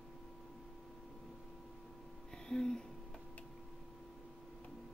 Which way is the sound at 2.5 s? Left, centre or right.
Centre.